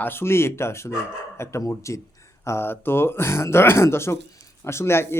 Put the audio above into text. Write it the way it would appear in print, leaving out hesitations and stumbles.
আসলেই একটা মসজিদ। তো দর্শক, আসলে।